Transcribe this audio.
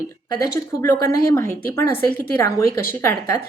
कदाचित खूप लोकांना हे माहिती पण असेल की ती रांगोळी कशी काढतात.